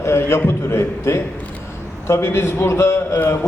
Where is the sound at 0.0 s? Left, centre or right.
Left.